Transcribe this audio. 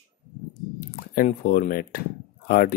and format hard.